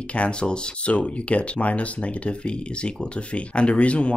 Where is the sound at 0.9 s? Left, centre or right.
Left.